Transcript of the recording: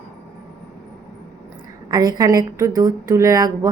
আর এখানে একটু দুধ তুলে রাখবো।